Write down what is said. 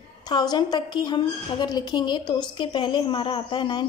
1000 तक की हम अगर लिखेंगे तो उसके पहले हमारा आता है 9।